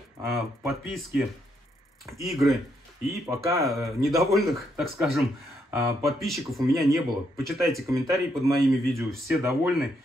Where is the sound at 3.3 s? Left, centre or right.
Centre.